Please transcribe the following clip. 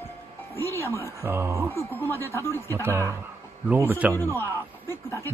ウィリアム、よくここまでたどり着けたな。またロールちゃん。一緒にいるのはベックだけ。